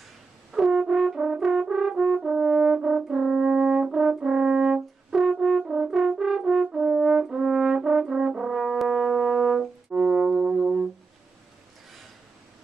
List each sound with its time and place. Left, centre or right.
0.5 s brass instrument: centre
0.8 s french horn: right
1.7 s brass instrument: centre
5.4 s french horn: right
5.7 s french horn: centre
6.5 s brass instrument: centre